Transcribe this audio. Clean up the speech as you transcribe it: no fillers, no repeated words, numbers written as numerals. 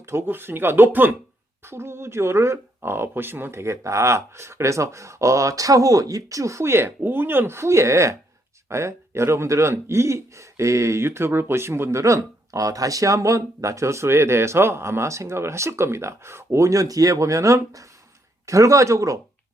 도급 순위가 높은 푸르지오를 보시면 되겠다. 그래서 차후 입주 후에 5년 후에 여러분들은 이 유튜브를 보신 분들은 다시 한번 나저수에 대해서 아마 생각을 하실 겁니다. 5년 뒤에 보면은 결과적으로.